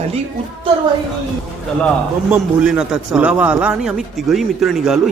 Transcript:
आली उत्तर वाहिनी. चला, बम बम भोलेनाथाचा बुलावा आला आणि आम्ही तिघही मित्र निघालो.